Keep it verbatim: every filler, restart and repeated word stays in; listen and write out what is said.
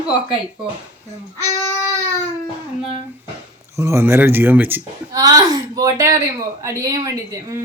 പോക്കായി പോ. എന്നാ? അവള് അന്നേരം ഒരു ജീവൻ വെച്ച്. ആ, പോട്ടെ പറയുമ്പോ അടിയാൻ വേണ്ടിട്ട്. ഉം.